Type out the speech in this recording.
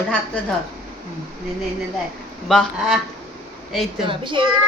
হাতটা ধর, নে নে নে দেখ। বাহ। এই তো।